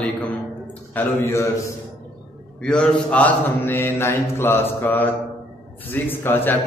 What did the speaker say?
Hello viewers, आज हमने 9th class का फिजिक्स का चैप्टर।